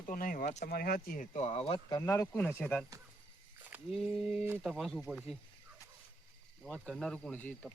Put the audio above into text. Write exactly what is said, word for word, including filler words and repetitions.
તો નહીં, વાત તમારી સાચી છે. તો આ વાત કરનારું કોણ હશે તાન? એ તપાસવું પડશે, વાત કરનારું કોણ છે.